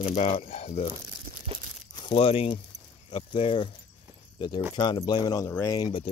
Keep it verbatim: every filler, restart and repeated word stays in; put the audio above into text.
About the flooding up there, that they were trying to blame it on the rain, but